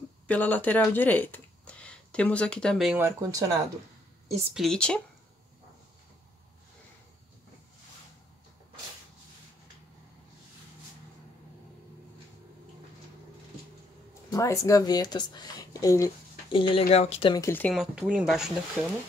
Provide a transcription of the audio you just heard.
pela lateral direita. Temos aqui também um ar-condicionado split. Mais gavetas. Ele é legal aqui também que ele tem uma tulha embaixo da cama.